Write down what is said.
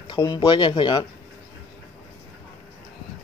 ធំពេកហ្នឹងឃើញអត់?